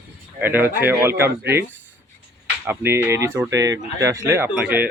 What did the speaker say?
এটা হচ্ছে welcome drinks. আপনি এই রিসোর্টে ঘুরতে আসলে আপনাকে